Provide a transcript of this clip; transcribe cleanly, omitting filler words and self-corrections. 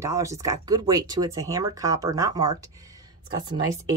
It's got good weight to it. It's a hammered copper, not marked. It's got some nice